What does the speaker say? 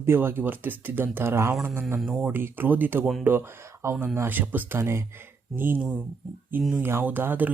ವರ್ತಿಸ್ತಿದ್ದಂಥ ರಾವಣನನ್ನು ನೋಡಿ ಕ್ರೋಧಿತಗೊಂಡು ಅವನನ್ನು ಶಪಿಸ್ತಾನೆ. ನೀನು ಇನ್ನು ಯಾವುದಾದರೂ.